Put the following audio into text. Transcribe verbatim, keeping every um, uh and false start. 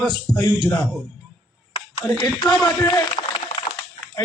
થયું જ ના હોય. અને એટલા માટે.